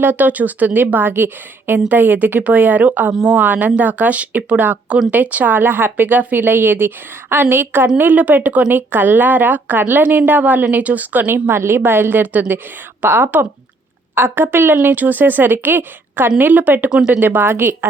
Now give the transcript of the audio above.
చూస్తుంది బాగి. ఎంత ఎదిగిపోయారు, అమ్మో ఆనంద్ ఆకాష్ ఇప్పుడు అక్కుంటే చాలా హ్యాపీగా ఫీల్ అయ్యేది అని కన్నీళ్లు పెట్టుకొని కల్లారా కళ్ళ నిండా వాళ్ళని చూసుకొని మళ్ళీ బయలుదేరుతుంది. పాపం అక్క పిల్లల్ని చూసేసరికి కన్నీళ్లు పెట్టుకుంటుంది బాగి.